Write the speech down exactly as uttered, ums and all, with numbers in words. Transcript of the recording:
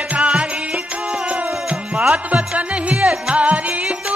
तारी तू। मात वचन ही धारी तू।